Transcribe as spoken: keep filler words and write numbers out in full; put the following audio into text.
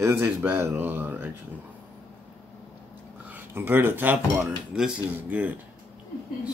It doesn't taste bad at all, actually. Compared to tap water, this is good.